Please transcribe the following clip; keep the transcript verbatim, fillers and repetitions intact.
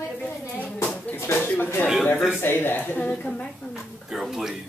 Especially with him. Never say that. Come back from Girl, please.